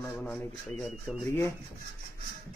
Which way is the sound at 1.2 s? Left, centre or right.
Left.